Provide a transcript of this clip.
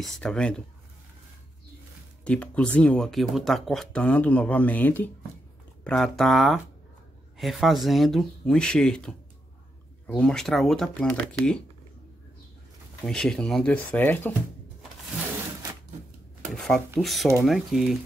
Tá vendo? Tipo, cozinhou aqui. Eu vou estar cortando novamente pra tá refazendo o enxerto. Eu vou mostrar outra planta aqui. O enxerto não deu certo. Pelo fato do sol, né? Que